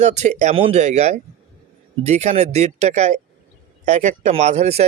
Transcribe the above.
যাচ্ছে এমন জায়গায় যেখানে 1.5 টাকায় এক একটা মাঝারি।